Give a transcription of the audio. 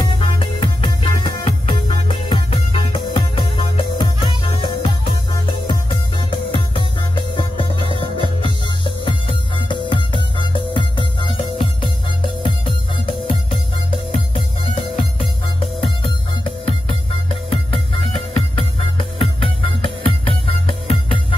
(no speech)